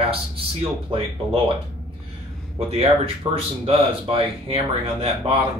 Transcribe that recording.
Seal plate below it. What the average person does by hammering on that bottom